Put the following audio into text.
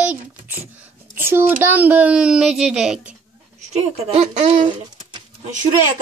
Şuradan bölünmesi gerek. Şuraya kadar mı? Şöyle. Ha, şuraya.